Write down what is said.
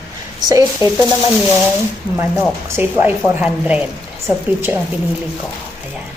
So, ito naman yung manok. So, ito ay 400. So, pecho ang pinili ko. Ayan.